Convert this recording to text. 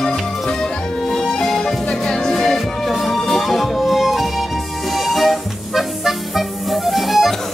(no speech)